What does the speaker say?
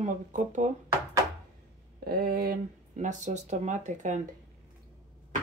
Mu bikopo na sauce tomate kandi.